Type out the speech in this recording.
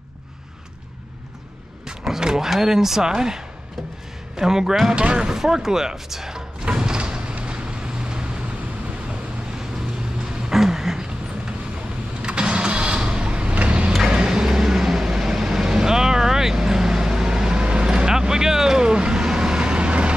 So we'll head inside and we'll grab our forklift. All right, out we go.